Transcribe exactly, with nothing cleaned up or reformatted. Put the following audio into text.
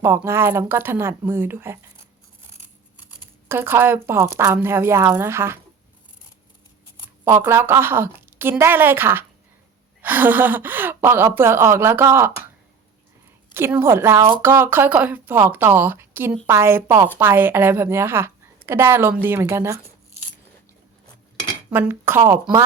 ปอกง่ายแล้วก็ถนัดมือด้วย ค่อยๆปอกตามแนวยาวนะคะ ปอกแล้วก็กินได้เลยค่ะ ปอกเอาเปลือกออกแล้วก็ กินหมดแล้วก็ค่อยๆปอกต่อ กินไปปอกไปอะไรแบบนี้ค่ะ ก็ได้อารมณ์ดีเหมือนกันนะ มันกรอบมาก